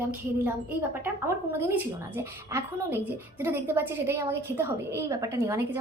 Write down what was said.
খেয়ে নিলাম, এই ব্যাপারটা আমার কোনোদিনই ছিল না, যে এখনও নেই যে যেটা দেখতে পাচ্ছি সেটাই আমাকে খেতে হবে, এই ব্যাপারটা নেই। অনেকে।